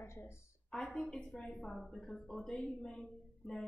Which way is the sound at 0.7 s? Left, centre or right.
Centre.